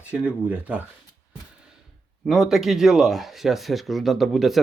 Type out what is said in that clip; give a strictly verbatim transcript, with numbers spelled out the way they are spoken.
Чи не буде, так. Ну, от такі діла. Зараз, я ж кажу, треба буде це.